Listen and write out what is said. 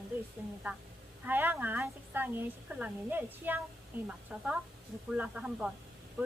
있습니다. 다양한 색상의 시클라멘을 취향에 맞춰서 골라서 한번.